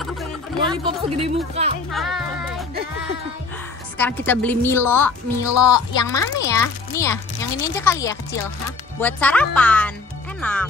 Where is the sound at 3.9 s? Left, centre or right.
Centre.